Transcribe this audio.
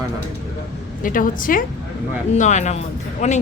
এটা হচ্ছে 9 আনার মধ্যে অনেক।